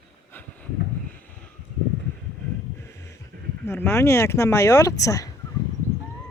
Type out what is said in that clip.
Normalnie jak na Majorce.